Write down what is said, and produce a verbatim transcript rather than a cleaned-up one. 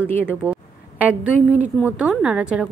দিয়ে দেবো। এক দুই মিনিট মতো নাড়াচাড়া।